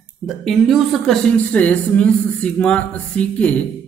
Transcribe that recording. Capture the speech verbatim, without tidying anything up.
The induced crushing stress means sigma C K.